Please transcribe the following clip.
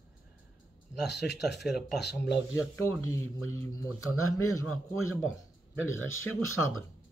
Na sexta-feira passamos lá o dia todo e montando as mesmas coisas. Bom, beleza. Aí chega o sábado.